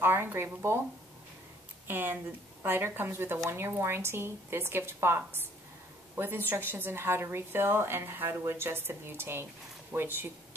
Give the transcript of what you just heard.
Are engravable, and the lighter comes with a 1-year warranty, this gift box, with instructions on how to refill and how to adjust the butane, which you